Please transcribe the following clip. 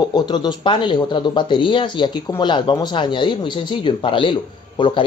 Otros dos paneles, otras dos baterías, y aquí como las vamos a añadir, muy sencillo, en paralelo. Colocar.